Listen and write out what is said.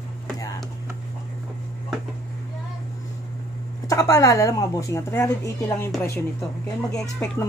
Yan. At saka paalala lang mga bossing, 380 lang yung presyo nito. Kaya mag-expect na